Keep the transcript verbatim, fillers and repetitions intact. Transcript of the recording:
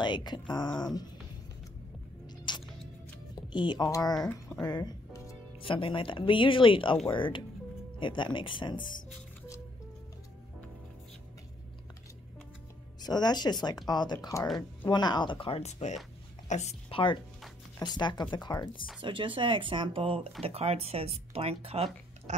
Like um, E R or something like that. But usually a word, if that makes sense. So that's just like all the card, well, not all the cards, but a part, a stack of the cards. So just an example, the card says blank cup.